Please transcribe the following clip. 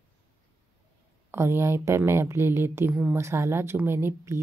और यहीं पर मैं अब ले लेती हूँ मसाला जो मैंने पीस।